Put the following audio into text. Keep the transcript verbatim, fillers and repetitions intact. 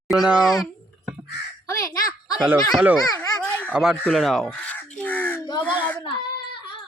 তুলে নাও। ফেলো ফেলো, আবার তুলে নাও। হবে না।